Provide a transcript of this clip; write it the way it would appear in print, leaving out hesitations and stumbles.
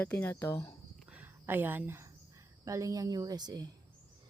Na to. Ayan. Galing yung USA.